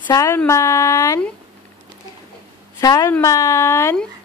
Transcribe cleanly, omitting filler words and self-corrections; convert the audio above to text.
Salman. Salman.